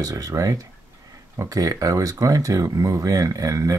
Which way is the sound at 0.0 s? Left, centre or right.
Right.